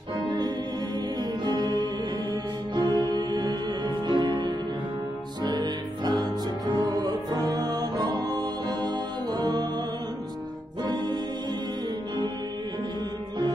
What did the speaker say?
Leaning, leaning, safe and secure from all alarms. Leaning,